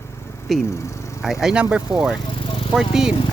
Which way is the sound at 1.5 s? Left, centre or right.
Right.